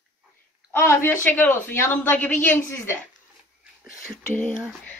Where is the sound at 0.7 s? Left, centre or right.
Left.